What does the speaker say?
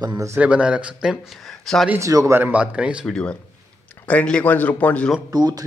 पर नजरें बनाए रख सकते हैं। सारी चीज़ों के बारे में बात करें इस वीडियो में। Currently coin 0.023।